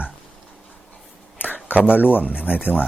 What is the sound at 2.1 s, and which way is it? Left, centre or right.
Speech, right.